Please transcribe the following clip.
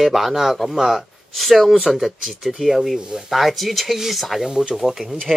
版啦，咁啊相信就截咗 TLV 糊嘅。但係至於 Chaser 有冇做過警車？